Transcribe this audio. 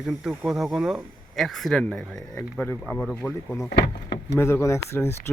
কিন্তু কোথাও কোনো অ্যাক্সিডেন্ট নাই ভাই। একবারে আবারও বলি, কোনো মেজর কোনো অ্যাক্সিডেন্ট হিস্ট্রি।